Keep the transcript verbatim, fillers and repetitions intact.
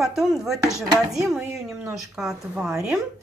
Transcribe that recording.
Потом в этой же воде мы ее немножко отварим.